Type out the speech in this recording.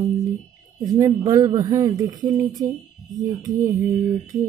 इसमें बल्ब है, देखिए नीचे ये किए है, ये किए।